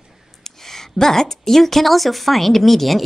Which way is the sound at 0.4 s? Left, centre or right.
Centre.